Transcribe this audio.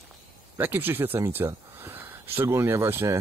Jaki przyświeca mi cel? Szczególnie właśnie